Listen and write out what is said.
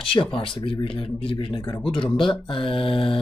Açı yaparsa birbirine göre bu durumda.